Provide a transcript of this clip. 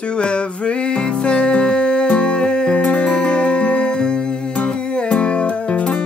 Through everything. Yeah.